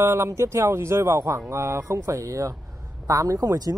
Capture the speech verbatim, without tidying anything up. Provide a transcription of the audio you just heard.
Năm tiếp theo thì rơi vào khoảng không phẩy tám đến không phẩy chín.